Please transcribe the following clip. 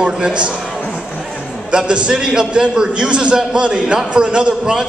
Ordinance that the city of Denver uses that money not for another project.